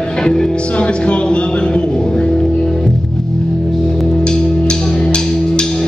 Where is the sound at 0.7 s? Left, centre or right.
Left.